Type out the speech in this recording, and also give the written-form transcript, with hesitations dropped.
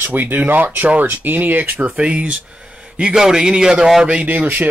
We do not charge any extra fees. You go to any other RV dealership